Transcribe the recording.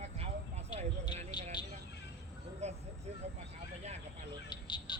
ลาขาวปลาสร้อยตัวขนาดนี้ขนาดนี้นะ ผมก็ซื้อของปลาขาวมาย่างกับปลาหลง